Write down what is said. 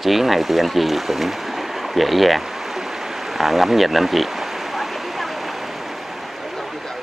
Trí này thì anh chị cũng dễ dàng ngắm nhìn anh chị.